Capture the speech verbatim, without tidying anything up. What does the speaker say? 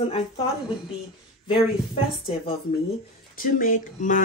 I thought it would be very festive of me to make my